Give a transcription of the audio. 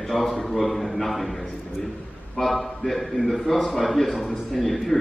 JavaScript world, you had nothing basically. But in the first 5 years of this 10-year period,